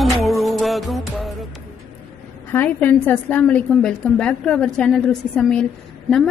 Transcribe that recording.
முழுவதும். Hi friends, அஸ்ஸலாமு அலைக்கும். Welcome back to our channel Rusi Samayal. நம்ம